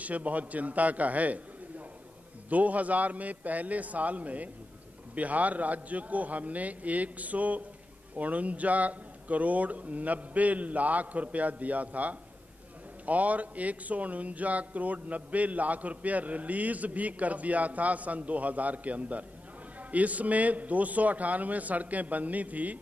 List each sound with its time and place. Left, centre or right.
0.0 s speech: right
2.5 s speech: right